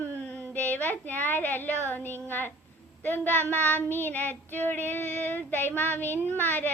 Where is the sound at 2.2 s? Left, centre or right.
Left.